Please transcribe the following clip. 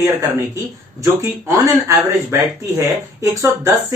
करने की, जो कि on an average बैठती है 110 से।